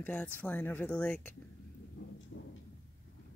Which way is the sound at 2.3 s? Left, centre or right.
Left.